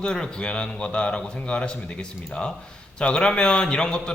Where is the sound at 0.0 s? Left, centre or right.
Centre.